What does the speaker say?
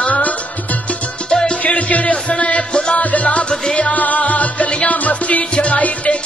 اوئے کھڑ کھڑ ہسنا اے پھلاں گلاب دیا، کلیاں مستی چھڑائی تے۔